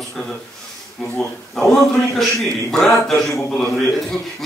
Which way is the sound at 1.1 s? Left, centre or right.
Centre.